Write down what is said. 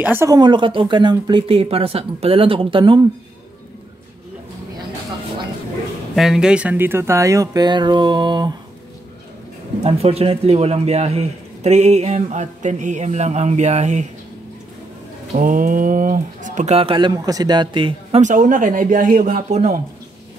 Asa ko molukat og kanang plite para sa padalan to kog tanom. And guys, andito tayo pero unfortunately walang biyahe. 3 AM at 10 AM lang ang biyahe. Oh, sa pagkakaalam ko kasi dati. Ma'am, sa una kay naibiyahe og hapon, no?